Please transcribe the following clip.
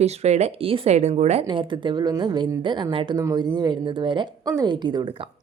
Fish ഫ്രൈയുടെ ഈ സൈഡും കൂടെ നേരത്തെ പോലെ ഒന്ന് വെന്ത് നന്നായിട്ടൊന്ന് മൊരിഞ്ഞ് വരുന്നത് വരെ ഒന്ന് വെയിറ്റ് ചെയ്ത് കൊടുക്കാം.